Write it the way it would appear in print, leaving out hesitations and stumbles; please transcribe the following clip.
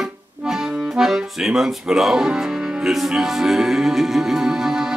Seemannsbraut ist die See.